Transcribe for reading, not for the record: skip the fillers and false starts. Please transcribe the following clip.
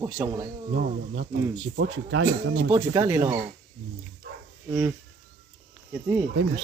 Xong lại. Nhỏ nhỏ chỉ có chữ cái. Chỉ có chữ cái này lo. Ừ. Cái gì?